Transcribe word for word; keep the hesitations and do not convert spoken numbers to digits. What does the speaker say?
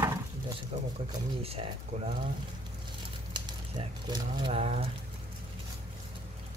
Chúng ta sẽ có một cái cổng dây sạc của nó. Sạc của nó là.